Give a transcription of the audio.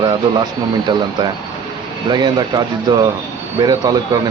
ಅದು ಲಾಸ್ಟ್ ಮೂಮೆಂಟಲ್ಲಂತೆ. ಬೆಳಗ್ಗೆಯಿಂದ ಕಾದಿದ್ದು ಬೇರೆ ತಾಲೂಕವ್ರು.